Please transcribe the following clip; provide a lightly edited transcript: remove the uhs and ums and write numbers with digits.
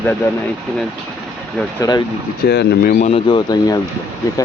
દાદાને અહીંથી જળ ચડાવી દીધી છે અને મહેમાનો જો તો અહીંયા આવી ગયા, દેખાય.